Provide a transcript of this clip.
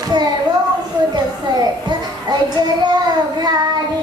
सर्व औषध सरत अजर भारी.